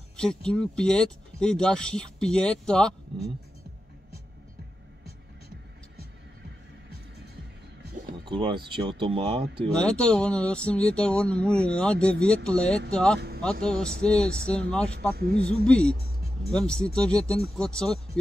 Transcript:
Předtím 5, teď dalších 5 a... Ale kurva, z čeho to má, ty? Ne, to ono, prosím tě, to on mu má 9 let a to prostě se má špatný zuby. Vem si to, že ten kocor.